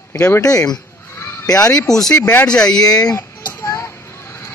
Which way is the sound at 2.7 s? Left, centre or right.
Left.